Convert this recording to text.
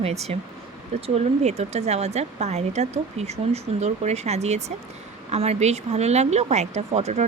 হয়েছে। তো চলুন ভেতরটা যাওয়া যাক। বাইরেটা তো ভীষণ সুন্দর করে সাজিয়েছে, আমার বেশ ভালো লাগলো। কয়েকটা ফটো।